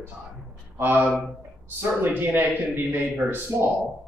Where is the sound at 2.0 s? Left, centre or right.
Right.